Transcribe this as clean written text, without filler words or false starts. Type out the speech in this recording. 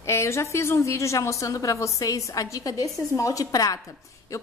Eu já fiz um vídeo já mostrando pra vocês a dica desse esmalte prata. Eu